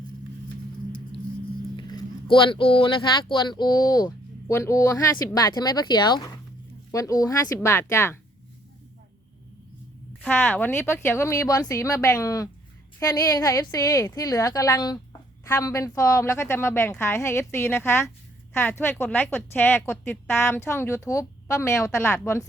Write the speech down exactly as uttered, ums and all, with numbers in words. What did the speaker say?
กวนอูนะคะ กวนอู กวนอูห้าสิบบาทใช่ไหมป้าเขียว กวนอูห้าสิบบาทจ้ะ ค่ะ วันนี้ป้าเขียวก็มีบอนสีมาแบ่งแค่นี้เองค่ะ FC ที่เหลือกำลังทำเป็นฟอร์มแล้วก็จะมาแบ่งขายให้ FC นะคะ ค่ะ ช่วยกดไลค์กดแชร์ กดติดตามช่อง YouTube ป้าแมวตลาดบอน